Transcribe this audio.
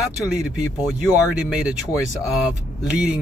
To lead people, you already made a choice of leading.